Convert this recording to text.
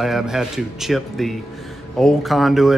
I have had to chip the old conduit.